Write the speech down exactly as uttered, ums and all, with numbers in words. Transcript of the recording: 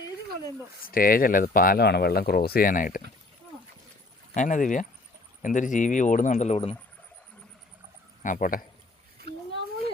സ്റ്റേജല്ല, അത് പാലമാണ്, വെള്ളം ക്രോസ് ചെയ്യാനായിട്ട്. അതിനാ ദിവ്യ, എന്തൊരു ജീവി ഓടുന്നുണ്ടല്ലോ, ഓടുന്നു. ആ പോട്ടെ.